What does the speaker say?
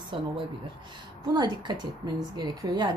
insan olabilir. Buna dikkat etmeniz gerekiyor. Yani